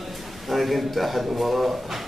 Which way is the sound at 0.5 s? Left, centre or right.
Centre.